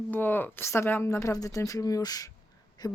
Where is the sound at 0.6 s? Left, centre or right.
Left.